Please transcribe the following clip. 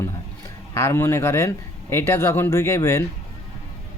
না। আর মনে করেন এটা যখন ঢুকাইবেন।